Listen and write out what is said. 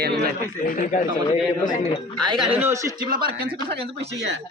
आई घाले नो सिस्टीमला बारक्यांचं सगळ्यांचे पैसे घ्या.